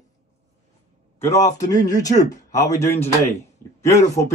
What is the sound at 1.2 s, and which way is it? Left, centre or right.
A man's voice, centre.